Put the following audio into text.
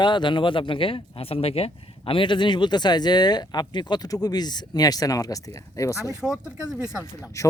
ধন্যবাদ আপনাকে হাসান ভাইকে। আমি একটা জিনিস বলতে চাই যে আপনি কতটুকু বীজ নিয়ে আসছেন আমার কাছ থেকে এই বছর? আমি 70 কেজি বীজ আনছিলাম।